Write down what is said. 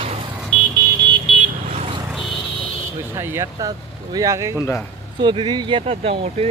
ওই ইয়ারটা ওই আগে কোনটা? চৌধুরী ইয়েটা দাও।